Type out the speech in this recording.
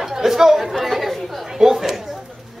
Let's go. Both hands.